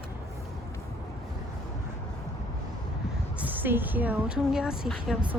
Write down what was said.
สีเขียว ทุ่งหญ้าสีเขียวส